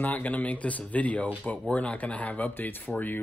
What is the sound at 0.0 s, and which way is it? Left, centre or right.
Speech, left.